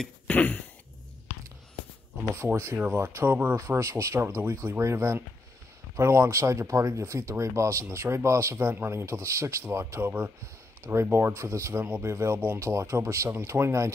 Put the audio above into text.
On the 4th here of October. First, we'll start with the weekly raid event. Fight alongside your party to defeat the raid boss in this raid boss event running until the 6th of October. The raid board for this event will be available until October 7th, 2019.